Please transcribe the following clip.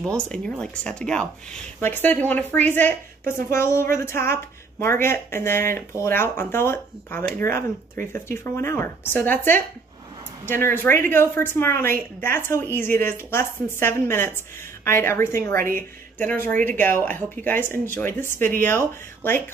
And you're like set to go. Like I said, if you want to freeze it, put some foil over the top, mark it, and then pull it out, unthaw it, and pop it in your oven, 350 for 1 hour. So that's it. Dinner is ready to go for tomorrow night. That's how easy it is. Less than 7 minutes. I had everything ready. Dinner's ready to go. I hope you guys enjoyed this video. Like,